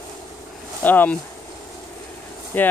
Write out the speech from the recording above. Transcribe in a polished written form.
Yeah,